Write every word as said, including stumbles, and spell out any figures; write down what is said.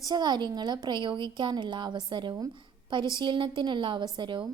പഠിച്ച കാര്യങ്ങൾ പ്രയോഗിക്കാനുള്ള അവസരവും പരിശീലനത്തിനുള്ള അവസരവും.